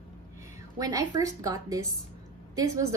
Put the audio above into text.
When I first got this, this was the